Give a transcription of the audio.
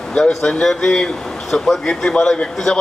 ज्यावेळी संजयनी शपथ घेतली, मला व्यक्तिशः.